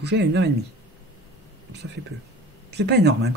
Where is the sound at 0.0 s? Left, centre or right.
Right.